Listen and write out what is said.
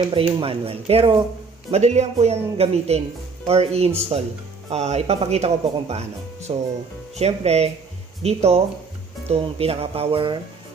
Siyempre yung manual. Pero madali lang po yan gamitin or i-install. Ipapakita ko po kung paano. So, syempre, dito, itong pinaka-power.